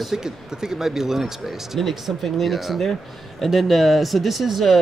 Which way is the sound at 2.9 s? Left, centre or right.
Centre.